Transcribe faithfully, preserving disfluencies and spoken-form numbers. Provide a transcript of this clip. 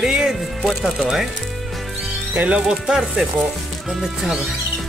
Dispuesta todo, ¿eh? El lobo tarte, pues, ¿dónde estaba?